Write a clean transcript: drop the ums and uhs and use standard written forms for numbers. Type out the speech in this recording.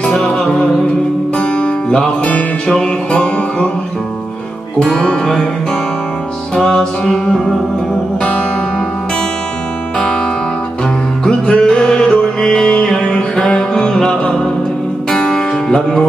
Dài lạc trong khoảng không của ngày xa xưa. Cứ thế đôi mi anh khép lại, lặng.